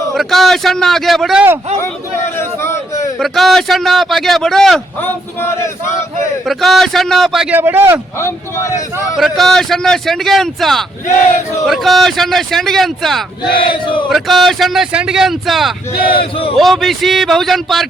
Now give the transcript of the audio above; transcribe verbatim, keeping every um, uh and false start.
प्रकाश अण्णा आगे बढ़ो. हम तुम्हारे साथ हैं. प्रकाश अण्णा आप आगे बढ़ो. हम तुम्हारे साथ हैं. प्रकाश अण्णा आप आगे बढ़ो. हम तुम्हारे साथ. प्रकाश अण्णा शेंडगेंचा, प्रकाश अण्णा शेंडगेंचा, प्रकाश अण्णा शेंडगेंचा. ओबीसी बहुजन पार्टी.